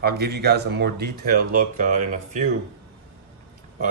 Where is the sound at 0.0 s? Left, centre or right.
Right.